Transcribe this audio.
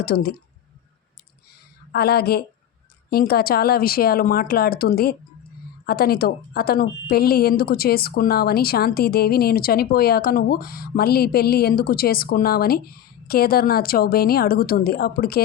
అలాగే ఇంకా చాలా విషయాలు మాట్లాడుతుంది అతనితో. అతను పెళ్ళి ఎందుకు చేసుకున్నావని శాంతిదేవి, నేను చనిపోయాక నువ్వు మళ్ళీ పెళ్ళి ఎందుకు చేసుకున్నావని కేదార్నాథ్ చౌబేని అడుగుతుంది. అప్పుడు.